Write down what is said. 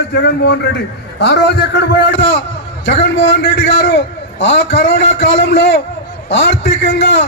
జగన్మోహన్ రెడ్డి ఆ రోజు ఎక్కడ పోయాడు? జగన్మోహన్ రెడ్డి గారు ఆ కరోనా కాలంలో ఆర్థికంగా.